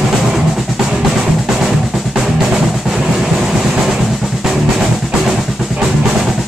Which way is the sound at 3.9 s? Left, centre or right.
Centre.